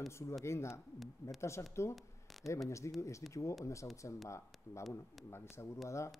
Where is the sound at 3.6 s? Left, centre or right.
Left.